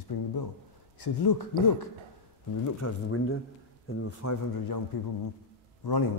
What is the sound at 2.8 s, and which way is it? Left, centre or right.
Speech, left.